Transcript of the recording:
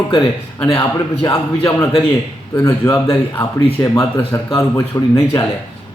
કરે અને આપણે પછી આંખ વિચારણા કરીએ તો એનો જવાબદારી આપણી છે, માત્ર સરકાર ઉપર છોડી નહીં ચાલે.